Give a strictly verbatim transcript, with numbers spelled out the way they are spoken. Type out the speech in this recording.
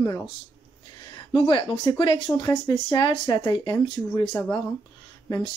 Me lance. Donc voilà, donc c'est collection très spéciale, c'est la taille M si vous voulez savoir, hein. Même si